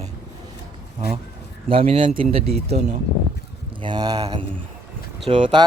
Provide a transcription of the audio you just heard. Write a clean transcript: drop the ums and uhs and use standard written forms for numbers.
Oh, dami nilang tinda dito, no? Yan. So,